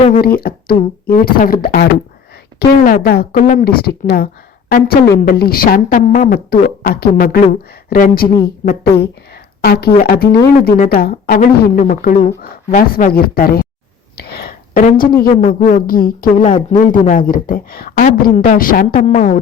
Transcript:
February 10, 2006, ಕೇರಳದ ಕೊಲ್ಲಂ ಡಿಸ್ಟ್ರಿಕ್ಟ್ನ ಅಂಚಲ್ ಎಂಬಲ್ಲಿ ಶಾಂತಮ್ಮ ಮತ್ತು ಆಕೆ ಮಗಳು ರಂಜಿನಿ ಮತ್ತೆ ಆಕೆಯ 17 ದಿನದ ಅವಳಿ ಹೆಣ್ಣು ಮಕ್ಕಳು ವಾಸವಾಗಿರ್ತಾರೆ. ರಂಜನಿಗೆ ಮಗುವಾಗಿ ಕೇವಲ 17 ದಿನ ಆಗಿರುತ್ತೆ. ಆದ್ರಿಂದ ಶಾಂತಮ್ಮ ಅವರು.